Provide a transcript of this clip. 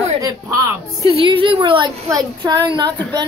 It pops. Because usually we're like trying not to bend.